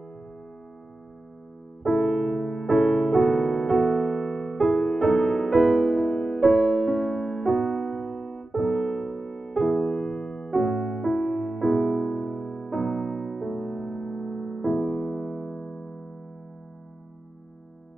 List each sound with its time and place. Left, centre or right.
1.8 s music: centre